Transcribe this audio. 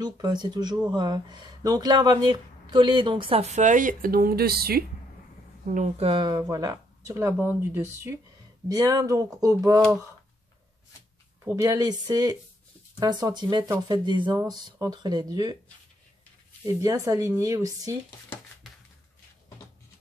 Loupe, c'est toujours. Donc là, on va venir coller donc sa feuille donc dessus. Donc voilà, sur la bande du dessus, bien donc au bord pour bien laisser 1 centimètre en fait d'aisance entre les deux et bien s'aligner aussi.